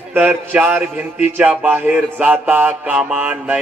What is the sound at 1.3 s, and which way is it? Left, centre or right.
Mantra, right.